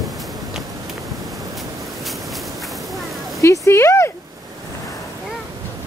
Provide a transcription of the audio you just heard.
Wow. Do you see it? Yeah.